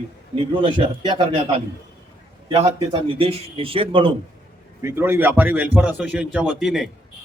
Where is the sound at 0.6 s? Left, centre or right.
Centre.